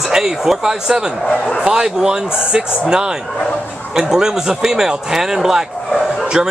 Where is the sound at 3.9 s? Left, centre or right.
Centre.